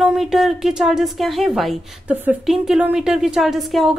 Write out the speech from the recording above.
Kilometre के charges क्या है, y, तो 15 किलोमीटर के चार्जेस क्या होगा?